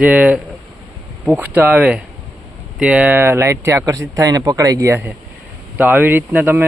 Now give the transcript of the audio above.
જે પુખ્ત આવે તે લાઇટથી આકર્ષિત થઈને પકડાઈ ગયા છે. તો આવી રીતના તમે.